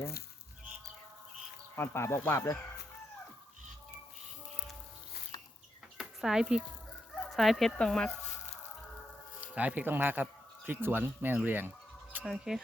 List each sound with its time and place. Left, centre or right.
1.7 s speech: left
5.3 s a sound: left
6.0 s speech: centre
7.1 s fowl: centre
7.8 s speech: centre
9.4 s speech: centre
12.2 s speech: centre